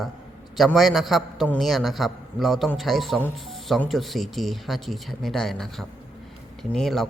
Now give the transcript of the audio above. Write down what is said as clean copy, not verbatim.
จำไว้นะครับตรงนี้นะครับ เราต้องใช้ 2 2.4G 5G ใช้ไม่ได้นะครับ ทีนี้เรา